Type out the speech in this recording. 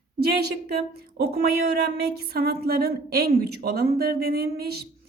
C şıkkı, okumayı öğrenmek sanatların en güç olanıdır denilmiş.